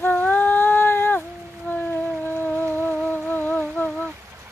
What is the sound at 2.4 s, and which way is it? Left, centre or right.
Music, left.